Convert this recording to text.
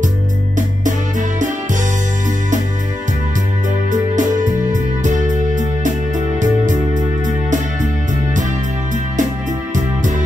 (no speech)